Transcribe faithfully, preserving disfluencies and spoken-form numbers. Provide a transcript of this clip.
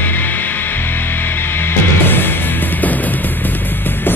(no speech)